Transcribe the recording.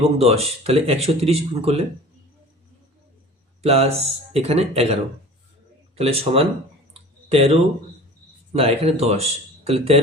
এবং 10, তাহলে 130 গুণ করলে প্লাস এখানে 11, তাহলে সমান 13, না এখানে 10, তাহলে 13।